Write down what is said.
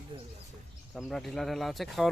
চামড়া ঢিলা ঢালা আছে, খাওয়ার।